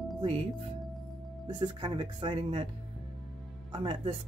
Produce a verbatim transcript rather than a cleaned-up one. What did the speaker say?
leaf. This is kind of exciting that I'm at this